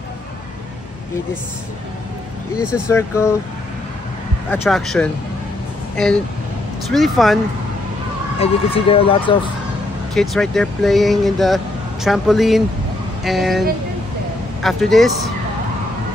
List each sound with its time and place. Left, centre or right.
2.9 s speech: centre
4.5 s speech: centre
6.9 s speech: centre
8.4 s speech: centre
10.1 s speech: centre